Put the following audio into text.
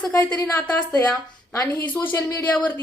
असं काहीतरी नातं असतं या. आणि ही सोशल मीडियावरती.